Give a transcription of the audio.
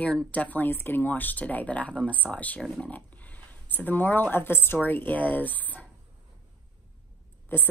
Hair definitely is getting washed today, but I have a massage here in a minute. So the moral of the story is this